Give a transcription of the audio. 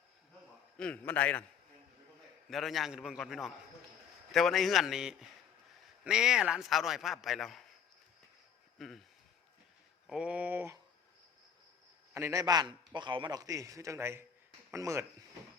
บันไดนั่น เดี๋ยวเราย่างขึ้นเบิ่งก่อนพี่น้อง แต่ว่าในเฮือนนี่ แน่หลานสาวน้อยพาไปแล้ว โอ้ อันนี้ในบ้านบ่เข้ามาดอกติ คือจั่งใด มันมืด